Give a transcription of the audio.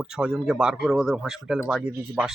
ছজনকে বার করে ওদের হসপিটালে পাঠিয়ে দিয়েছি। বাস।